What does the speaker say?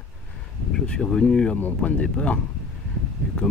Je suis revenu à mon point de départ et comme